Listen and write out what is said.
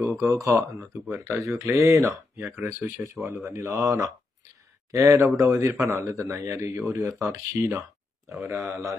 ကအိၣ်ခီ သုပှဲၤတၢ်အိၣ်ဆူၣ်အိၣ်ချ့နီၤ, မ့ၢ်ကရဲဆိဆၢဆိဝါလိာ်သးန့ၣ်လီၤနီၤ. ကဲ ဒီပုၢ်ဒီဝဲၢ်သ့ၣ်တဖၣ်နီၤ, လၢတနၤညါဒုး ယအိၣ်ဒုးအသီ 10 နီၤ, အဝဲဒၣ်လါ